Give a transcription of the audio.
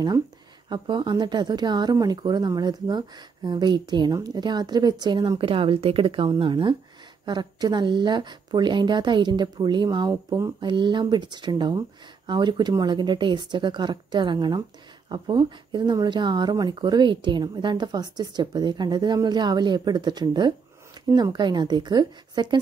അപ്പോൾ എന്നിട്ട് അതൊരു 6 മണിക്കൂർ നമ്മളിതൊന്ന് വെയിറ്റ് ചെയ്യണം. രാത്രി വെച്ച് കഴിഞ്ഞാൽ നമുക്ക് രാവിലത്തേക്ക് എടുക്കാവുന്നതാണ്. കറക്റ്റ് നല്ല പുളി, അതിന്റെ ആ തൈരിന്റെ പുളിയും ആ ഉപ്പും എല്ലാം പിടിച്ചിട്ടുണ്ടാവും. ആ ഒരു കുരുമുളകിന്റെ ടേസ്റ്റൊക്കെ കറക്റ്റ് ഇറങ്ങണം. അപ്പോൾ ഇത് നമ്മളൊരു 6 മണിക്കൂർ വെയിറ്റ് ചെയ്യണം. ഇതാണ് ഫസ്റ്റ് സ്റ്റെപ്പ്. ഇത് കണ്ടത് നമ്മൾ രാവിലെ ആയപ്പോൾ എടുത്തിട്ടുണ്ട്. ഇനി നമുക്ക് അതിനകത്തേക്ക് സെക്കൻഡ്